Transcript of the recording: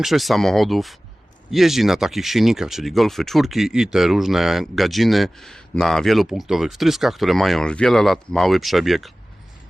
Większość samochodów jeździ na takich silnikach, czyli Golfy czwórki i te różne gadziny na wielopunktowych wtryskach, które mają już wiele lat, mały przebieg.